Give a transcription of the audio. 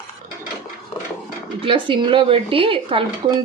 ఇట్లా సిమ్లో పెట్టి కలుపుకుంటూ.